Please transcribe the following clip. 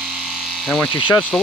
And when she shuts the